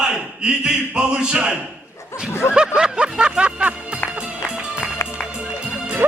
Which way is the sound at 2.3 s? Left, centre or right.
Left.